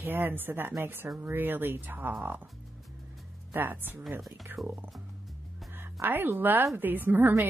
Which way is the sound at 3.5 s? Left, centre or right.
Right.